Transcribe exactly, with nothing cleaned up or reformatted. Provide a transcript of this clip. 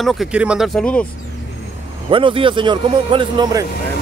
Que quiere mandar saludos. Buenos días, señor. ¿Cómo, cuál es su nombre?